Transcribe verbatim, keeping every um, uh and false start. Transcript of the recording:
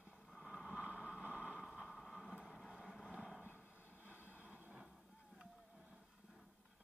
(no speech)